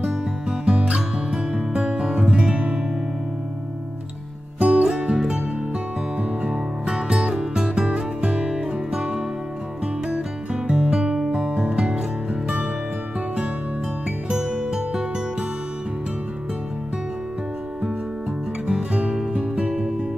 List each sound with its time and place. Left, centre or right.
0.5 s music: right
4.6 s music: right
4.8 s music: centre
14.3 s music: centre
18.7 s music: right